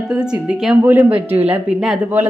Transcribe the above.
ചിന്തിക്കാൻ പോലും പറ്റൂല. പിന്നെ അതുപോലെ.